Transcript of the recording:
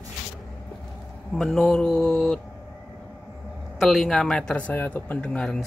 Menurut telinga meter saya atau pendengaran